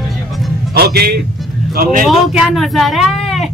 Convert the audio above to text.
Okay, तो हमने ओ क्या नजारा है।